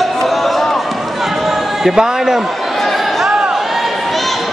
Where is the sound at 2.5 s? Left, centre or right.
Centre.